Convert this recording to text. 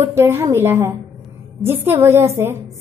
टेढ़ा मिला है, जिसके वजह से।